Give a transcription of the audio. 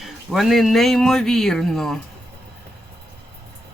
Вони неймовірно.